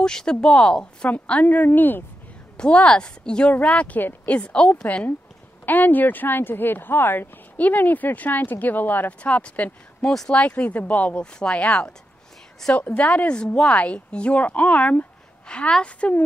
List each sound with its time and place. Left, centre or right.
0.0 s speech: centre
1.7 s speech: left
2.5 s speech: left
5.7 s speech: left
7.5 s speech: left
9.2 s speech: left
10.6 s speech: left